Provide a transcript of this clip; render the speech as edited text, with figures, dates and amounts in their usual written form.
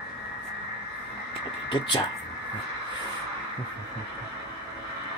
Okay, good job.